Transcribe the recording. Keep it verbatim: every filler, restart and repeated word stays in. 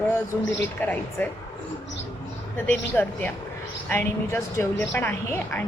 अजून डिलीट करायचं आहे, तर ते मी करते आणि मी जस्ट जेवले पण आहे आणि.